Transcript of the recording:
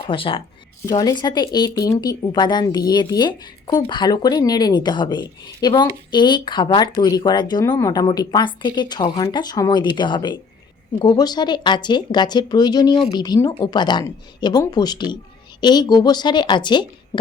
খোসা। জলের সাথে এই তিনটি উপাদান দিয়ে দিয়ে খুব ভালো করে নেড়ে নিতে হবে এবং এই খাবার তৈরি করার জন্য মোটামুটি 5 থেকে 6 ঘন্টা সময় দিতে হবে। গোবর সারে আছে গাছের প্রয়োজনীয় বিভিন্ন উপাদান এবং পুষ্টি। এই গোবর সারে আছে।